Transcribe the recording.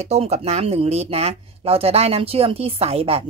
ต้มกับน้ำ1 ลิตรนะ เราจะได้น้ำเชื่อมที่ใสแบบ